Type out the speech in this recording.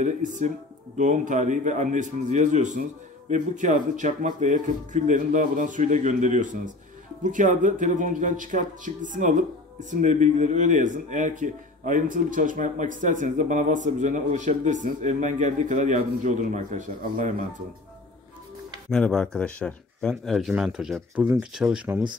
İsim, doğum tarihi ve anne isminizi yazıyorsunuz ve bu kağıdı çakmakla yakıp küllerini lavabodan suyla gönderiyorsunuz. Bu kağıdı telefoncudan çıktısını alıp isimleri, bilgileri öyle yazın. Eğer ki ayrıntılı bir çalışma yapmak isterseniz de bana WhatsApp üzerinden ulaşabilirsiniz. Elimden geldiği kadar yardımcı olurum arkadaşlar. Allah'a emanet olun. Merhaba arkadaşlar. Ben Ercüment Hoca. Bugünkü çalışmamız